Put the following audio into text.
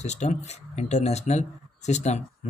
System, international system.